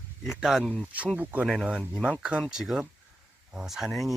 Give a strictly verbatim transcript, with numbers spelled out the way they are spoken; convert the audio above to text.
일단 충북권에는 이만큼 지금 어, 산행이.